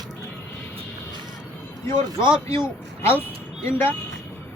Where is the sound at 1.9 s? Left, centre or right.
Left.